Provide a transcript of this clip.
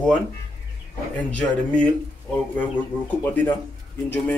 One, enjoy the meal, or we cook our dinner in Jamaica.